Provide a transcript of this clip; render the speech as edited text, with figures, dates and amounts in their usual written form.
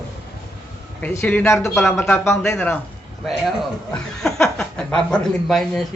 Kasi si Leonardo pala matapang din, ano? Abay, oo. Ay, babarilin ba niya si